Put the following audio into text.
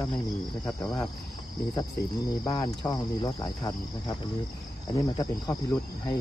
ไม่มีนะครับแต่ว่ามีทรัพย์สินมีบ้านช่องมีรถหลายคันนะครับอันนี้มันก็เป็นข้อพิรุธให้